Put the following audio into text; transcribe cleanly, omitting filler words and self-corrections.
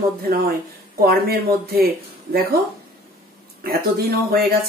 মধ্যে নয়, কর্মের মধ্যে। দেখো এতদিনও হয়ে গেছে।